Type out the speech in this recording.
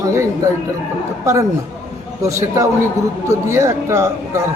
সঙ্গে ইন্টাইটেল করতে পারেন না। তো সেটা উনি গুরুত্ব দিয়ে একটা ওনার।